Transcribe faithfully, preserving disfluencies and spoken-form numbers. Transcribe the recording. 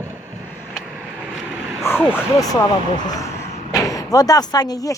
Хух, ну слава Богу. Вода в Сані є.